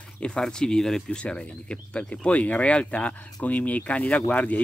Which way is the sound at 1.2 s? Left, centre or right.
Left.